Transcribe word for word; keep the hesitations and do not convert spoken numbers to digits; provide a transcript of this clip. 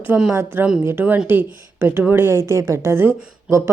ప్రభుత్వం మాత్రం ఎటువంటి పెట్టుబడి అయితే పెట్టదు. గొప్ప.